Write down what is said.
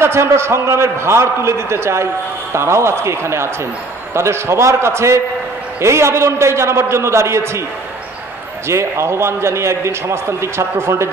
কাছে আমরা সংগ্রামের ভার তুলে দিতে চাই, তারাও আজকে এখানে আছেন। তাদের সবার কাছে এই আবেদনটাই জানাবার জন্য দাঁড়িয়েছি যে আহ্বান জানিয়ে একদিন সমাজতান্ত্রিক ছাত্র ফ্রন্টের।